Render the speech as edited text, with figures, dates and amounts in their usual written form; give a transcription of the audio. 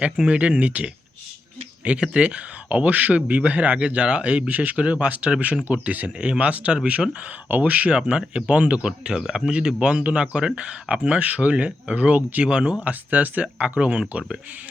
1 মিনিটের নিচে। এক্ষেত্রে অবশ্যই বিবাহের আগে যারা এই বিশেষ করে মাস্টারবেশন করতেছেন, এই মাস্টারবেশন অবশ্যই আপনার বন্ধ করতে হবে। আপনি যদি বন্ধ না করেন, আপনার শরীরে রোগ জীবাণু আস্তে আস্তে আক্রমণ করবে।